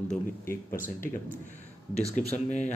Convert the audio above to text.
2 में 1%, ठीक है। डिस्क्रिप्शन में।